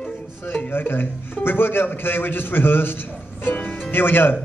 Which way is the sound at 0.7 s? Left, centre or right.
Left.